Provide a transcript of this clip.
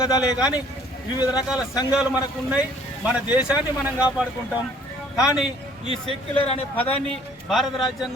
కానీ వివిధ రకాల సంఘాలు మనకు ఉన్నాయి. మన దేశాన్ని మనం కాపాడుకుంటాం. కానీ ఈ సెక్యులర్ అనే పదాన్ని భారత రాజ్యాంగం.